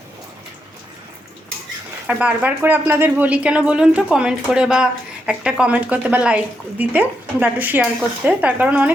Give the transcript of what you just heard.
আর বারবার করে আপনাদের বলি কেন বলুন তো, কমেন্ট করে বা একটা কমেন্ট করতে বা লাইক দিতে বা একটু শেয়ার করতে, তার কারণ অনেক।